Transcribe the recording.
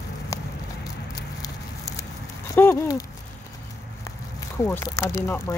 Of course, I did not bring.